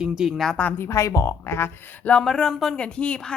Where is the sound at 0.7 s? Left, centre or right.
Left.